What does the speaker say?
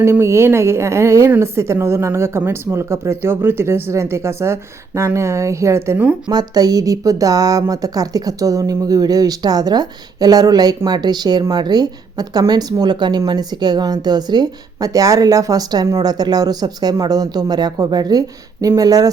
ನಿಮಗೆ ಏನು ಅನಿಸ್ತೈತೆ ಅನ್ನೋದು ನನಗೆ ಕಮೆಂಟ್ಸ್ ಮೂಲಕ ಪ್ರತಿಯೊಬ್ಬರು ತಿಳಿಸ್ರಿ ಅಂತ ಕಾಸ ನಾನು ಹೇಳ್ತೇನೆ. ಮತ್ತು ಈ ದೀಪದ ಮತ್ತು ಕಾರ್ತಿಕ್ ಹಚ್ಚೋದು ನಿಮಗೆ ವಿಡಿಯೋ ಇಷ್ಟ ಆದ್ರೆ ಎಲ್ಲರೂ ಲೈಕ್ ಮಾಡಿರಿ, ಶೇರ್ ಮಾಡಿರಿ ಮತ್ತು ಕಮೆಂಟ್ಸ್ ಮೂಲಕ ನಿಮ್ಮ ಅನಿಸಿಕೆಗಳನ್ನು ತಿಳಿಸ್ರಿ. ಮತ್ತು ಯಾರೆಲ್ಲ ಫಸ್ಟ್ ಟೈಮ್ ನೋಡತ್ತಾರಲ್ಲ, ಅವರು ಸಬ್ಸ್ಕ್ರೈಬ್ ಮಾಡೋದಂತೂ ಮರ್ಯಾಕೆ ಹೋಗ್ಬೇಡ್ರಿ. ನಿಮ್ಮೆಲ್ಲರ.